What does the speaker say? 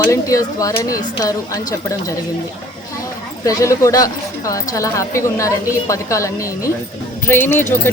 Volunteers ద్వారానే ఇస్తారు అని చెప్పడం జరిగింది. ప్రజలు కూడా చాలా హ్యాపీగా ఉన్నారండి ఈ పథకాలన్నీ. డ్రైనేజ్ ఒకటి.